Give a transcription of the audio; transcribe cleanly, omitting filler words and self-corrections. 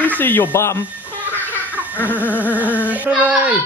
See your bum. What are they?